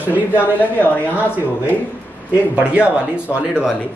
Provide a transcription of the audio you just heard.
शरीफ जाने लगे और यहाँ से हो गई एक बढ़िया वाली सॉलिड वाली।